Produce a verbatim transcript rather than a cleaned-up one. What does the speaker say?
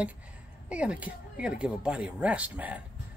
I gotta, I gotta give a body a rest, man.